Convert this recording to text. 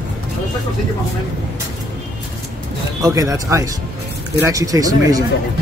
Okay, that's ice. It actually tastes amazing.